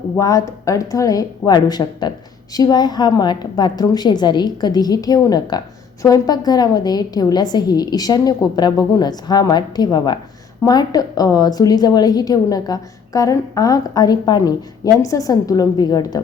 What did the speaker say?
वाद, अडथळे वाढू शकतात. शिवाय हा माठ बाथरूम शेजारी कधीही ठेवू नका. स्वयंपाकघरामध्ये ठेवल्यासही ईशान्य कोपरा बघूनच हा माठ ठेवावा. माठ चुलीजवळही ठेवू नका, कारण आग आणि पाणी यांचं संतुलन बिघडतं.